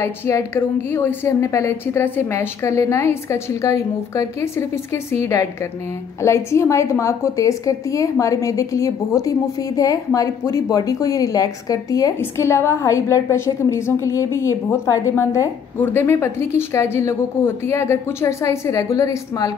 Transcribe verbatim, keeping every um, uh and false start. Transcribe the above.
इलायची ऐड करूंगी और इसे हमने पहले अच्छी तरह से मैश कर लेना है। इसका छिलका रिमूव करके सिर्फ इसके सीड ऐड करने हैं। इलायची हमारे दिमाग को तेज़ करती है, हमारे मैदे के लिए बहुत ही मुफीद है, हमारी पूरी बॉडी को ये रिलैक्स करती है। इसके अलावा high blood pressure के मरीजों के लिए भी ये बहुत फ़ायदेमंद है। गुर्दे में पथरी की शिकायत जिन लोगों को होती है, अगर कुछ अरसा इसे रेगुलर इस्तेमाल।